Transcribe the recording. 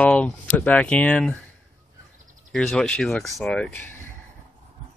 All put back in. Here's what she looks like.